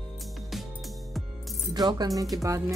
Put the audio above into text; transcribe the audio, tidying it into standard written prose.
Draw करने के बाद में।